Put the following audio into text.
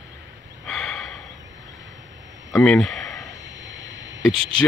I mean, it's